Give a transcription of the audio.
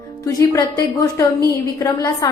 तुझी प्रत्येक गोष्ट मी विक्रमला.